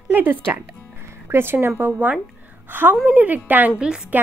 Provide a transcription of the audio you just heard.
Let us start. Question number 1. How many rectangles can